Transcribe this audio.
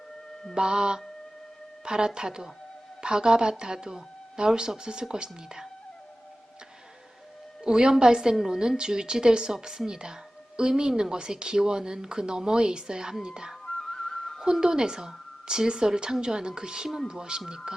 마하바라타도 바가바타도 나올 수 없었을 것입니다. 우연발생론은 유지될 수 없습니다. 의미 있는 것의 기원은 그 너머에 있어야 합니다. 혼돈에서 질서를 창조하는 그 힘은 무엇입니까?